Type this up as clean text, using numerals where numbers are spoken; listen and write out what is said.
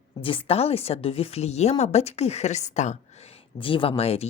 Дісталися до Віфлієма батьки Христа, Діва Марія.